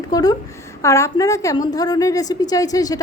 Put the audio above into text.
করুন। আর আপনারা কেমন ধরনের রেসিপি চাইছেন সেটা।